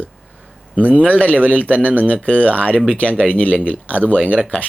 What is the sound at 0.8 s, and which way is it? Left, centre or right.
Speech, right.